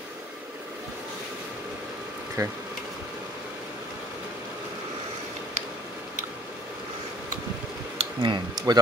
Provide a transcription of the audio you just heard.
OK。味道。